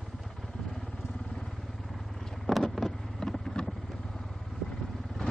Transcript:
(no speech)